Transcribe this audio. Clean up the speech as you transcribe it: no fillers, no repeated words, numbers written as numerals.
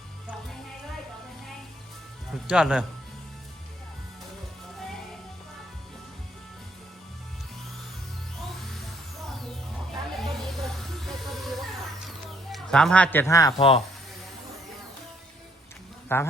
สุดยอดเลย 3575 พอ 3